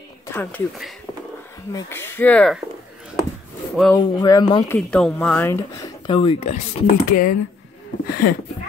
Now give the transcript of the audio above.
Time to make sure. Well, Red Monkey don't mind that we got sneak in.